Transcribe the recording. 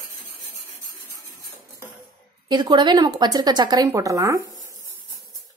இது கூடவே நம்ம வச்சிருக்க சர்க்கரையும் போட்டுடலாம்.